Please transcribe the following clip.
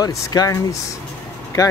Carnes.